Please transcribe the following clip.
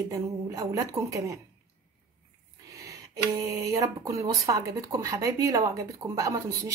جدا، ولاولادكم كمان. يا رب تكون الوصفة عجبتكم حبايبي. لو عجبتكم بقى ما تنسونيش.